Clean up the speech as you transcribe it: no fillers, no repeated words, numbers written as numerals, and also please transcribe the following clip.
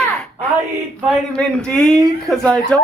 I eat vitamin D because I don't.